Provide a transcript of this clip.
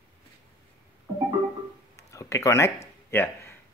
Oke, connect ya.